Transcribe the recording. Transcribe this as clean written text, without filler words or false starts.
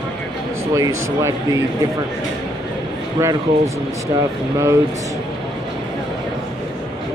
So you select the different reticles and stuff and modes.